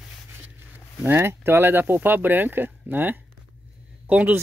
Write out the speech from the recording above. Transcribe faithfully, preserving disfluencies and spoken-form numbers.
Né? Então ela é da polpa branca, né? Conduzida.